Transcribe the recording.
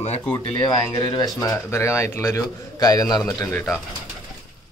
കൂട്ടില് ഭയങ്കര ഒരു വിഷമപരമായിട്ടുള്ളൊരു കാര്യം നടന്നിട്ടുണ്ട് കേട്ടോ.